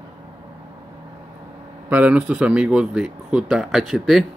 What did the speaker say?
Para nuestros amigos de JHT.